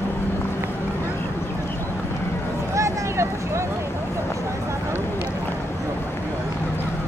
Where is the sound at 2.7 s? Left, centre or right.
Right.